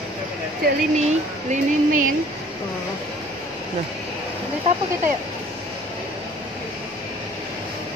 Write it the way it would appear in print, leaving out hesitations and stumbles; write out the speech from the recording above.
Cik Lini, Lini Ming. Oh. Nah. Berita apa kita yuk?